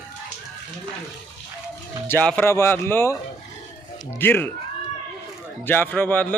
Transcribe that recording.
జాఫరాబాద్లో Gir, జాఫరాబాద్లో.